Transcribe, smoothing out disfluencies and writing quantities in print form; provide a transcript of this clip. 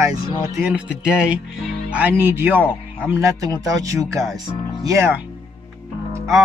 You know, at the end of the day, I need y'all. I'm nothing without you guys. Yeah.